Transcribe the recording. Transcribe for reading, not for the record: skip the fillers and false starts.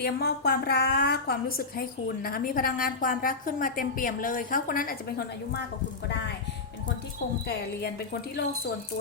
รียมมอบความรักความรู้สึกให้คุณนะคะ มีพลังงานความรักขึ้นมาเต็มเปี่ยมเลยเขาคนนั้นอาจจะเป็นคนอายุมากกว่าคุณก็ได้ เป็นคนที่คงแก่เรียน เป็นคนที่โลกส่วนตัว